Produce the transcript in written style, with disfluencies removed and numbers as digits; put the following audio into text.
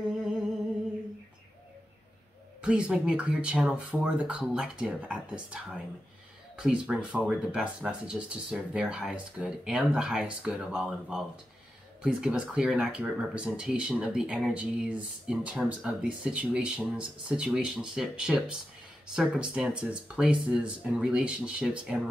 Please make me a clear channel for the collective at this time. Please bring forward the best messages to serve their highest good and the highest good of all involved. Please give us clear and accurate representation of the energies in terms of the situations, situationships, circumstances, places, and relationships and